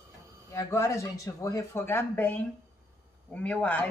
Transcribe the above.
E agora, gente, eu vou refogar bem o meu alho.